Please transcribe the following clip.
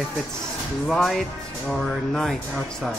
If it's light or night outside.